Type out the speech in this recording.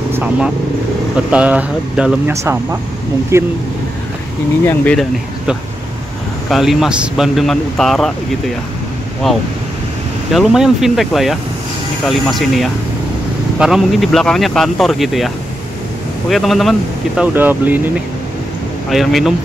Sama, peta dalamnya sama, mungkin ininya yang beda nih. Tuh, Kalimas Bandengan Utara gitu ya. Wow, ya lumayan fintech lah ya ini Kalimas ini ya, karena mungkin di belakangnya kantor gitu ya. Oke teman-teman, kita udah beli ini nih, air minum.